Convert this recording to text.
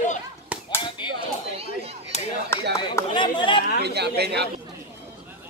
เป็นยาเป็นยา